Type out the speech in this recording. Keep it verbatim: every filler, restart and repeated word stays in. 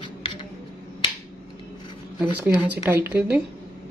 अब इसको यहाँ से टाइट कर दें।